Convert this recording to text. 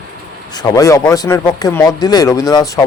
সবাই অপারেশনের পক্ষে মত দিলে রবীন্দ্রনাথ।